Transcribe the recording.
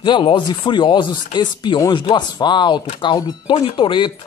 Velozes e Furiosos Espiões do Asfalto, o carro do Tony Toretto.